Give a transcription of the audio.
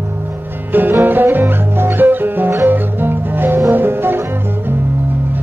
(no speech)